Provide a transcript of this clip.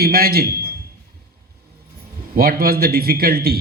Imagine what was the difficulty.